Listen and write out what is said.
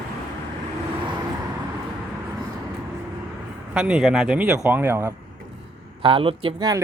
คันนี้ก็น่าจะมีเจ้าของแล้วครับ ถ้ารถเก็บงาน